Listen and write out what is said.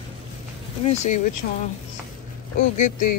Let me see which ones. Oh, get these.